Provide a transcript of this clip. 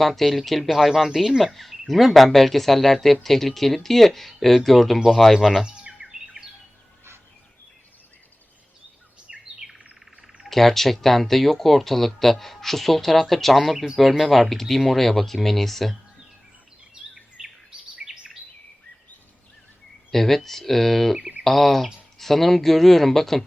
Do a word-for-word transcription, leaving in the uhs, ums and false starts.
Tehlikeli bir hayvan değil mi? Bilmiyorum, ben belgesellerde hep tehlikeli diye e, gördüm bu hayvanı. Gerçekten de yok ortalıkta. Şu sol tarafta canlı bir bölme var. Bir gideyim oraya bakayım en iyisi. Evet. E, aa, sanırım görüyorum. Bakın.